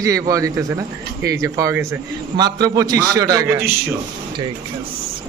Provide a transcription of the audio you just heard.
যে পাওয়া যেতেছে না, এই যে পাওয়া গেছে, মাত্র 2500 টাকা। 2500। ঠিক আছে।